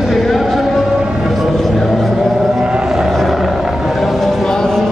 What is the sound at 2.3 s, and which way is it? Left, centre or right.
Vehicle, centre.